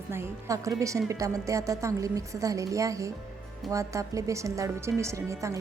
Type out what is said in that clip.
नाही. साखर बेसन पिठामध्ये आता चांगली मिक्स झालेली आहे व आता आपले बेसन लाडूचे मिश्रण हे चांगले.